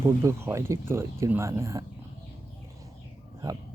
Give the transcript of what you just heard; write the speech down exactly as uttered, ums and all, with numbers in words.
ปูนภูข่อยที่เกิดขึ้นมานะฮะ ครับ